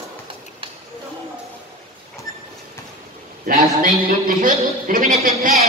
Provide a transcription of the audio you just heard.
Last 19 to shoot. 3 minutes and 10.